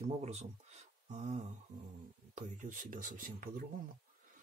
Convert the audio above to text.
Таким образом, она поведет себя совсем по-другому.